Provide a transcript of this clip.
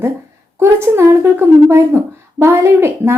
കുറച്ചു നാളുകൾക്ക് മുമ്പായിരുന്നു ബാലയുടെ